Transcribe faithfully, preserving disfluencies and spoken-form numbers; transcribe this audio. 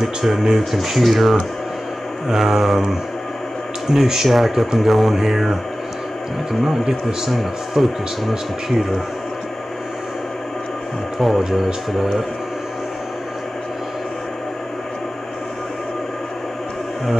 It to a new computer, um, new shack up and going here. I cannot get this thing to focus on this computer. I apologize for that.